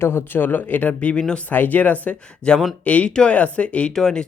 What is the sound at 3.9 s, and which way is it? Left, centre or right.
Speech, centre.